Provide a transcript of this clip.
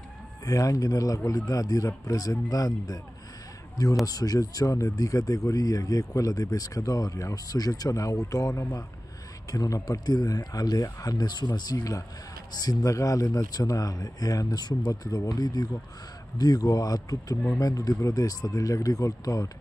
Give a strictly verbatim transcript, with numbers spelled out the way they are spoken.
E anche nella qualità di rappresentante di un'associazione di categoria che è quella dei pescatori, associazione autonoma che non appartiene alle, a nessuna sigla sindacale nazionale e a nessun partito politico, dico a tutto il movimento di protesta degli agricoltori.